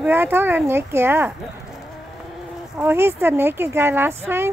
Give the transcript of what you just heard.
I thought I naked. Oh, he's the naked guy last time.